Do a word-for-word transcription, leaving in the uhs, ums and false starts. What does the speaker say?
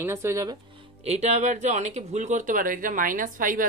Minus হয়ে যাবে। এটা আবার যে অনেকে ভুল করতে পারে, এটা মাইনাস ফাইভ।